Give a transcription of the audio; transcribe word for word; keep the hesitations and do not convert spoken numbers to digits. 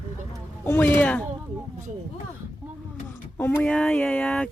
어머 얘야. 어머야 얘야.